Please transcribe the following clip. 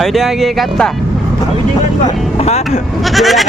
Ay, di lagi kata. Ha?